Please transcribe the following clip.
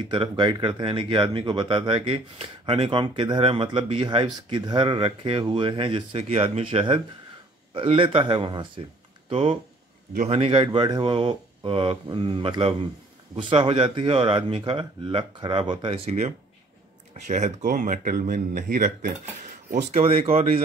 तरफ गाइड करता है, यानी कि आदमी को बताता है कि हनीकॉम्ब किधर है, मतलब बी हाइव्स किधर रखे हुए हैं, जिससे कि आदमी शहद लेता है वहाँ से। तो जो honey guide bird है वो मतलब गुस्सा हो जाती है और आदमी का लक खराब होता है, इसीलिए शहद को मेटल में नहीं रखते। उसके बाद एक और रीज़न।